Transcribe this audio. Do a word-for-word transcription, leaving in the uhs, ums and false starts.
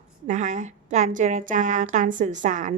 นะคะ การเจรจา การสื่อสาร